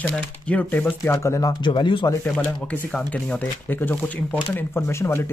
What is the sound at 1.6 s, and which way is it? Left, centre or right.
Speech, left.